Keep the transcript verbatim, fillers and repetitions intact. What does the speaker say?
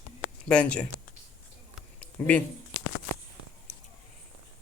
Bence. Bin.